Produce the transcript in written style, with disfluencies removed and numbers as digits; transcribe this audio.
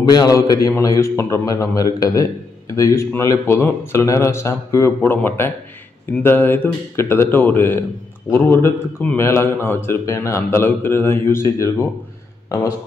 ரொம்ப அளவுக்கு அதிகமாக யூஸ் பண்ணுற மாதிரி நம்ம இருக்காது. இதை யூஸ் பண்ணாலே போதும். சில நேரம் ஷாம்புவே போட மாட்டேன். இந்த இது கிட்டத்தட்ட ஒரு வருடத்துக்கும் மேலாக நான் வச்சுருப்பேன். ஏன்னா அந்த அளவுக்கு தான் யூசேஜ் இருக்கும். நம்ம.